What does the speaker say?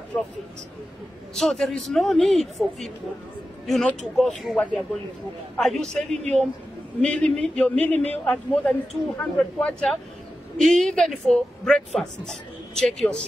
Profit. So there is no need for people to go through what they are going through. Are you selling your mealie meal at more than 200 kwacha? Even for breakfast, check yourself.